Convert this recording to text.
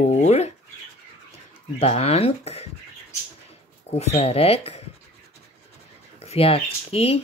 Ul, bank, kuferek, kwiatki.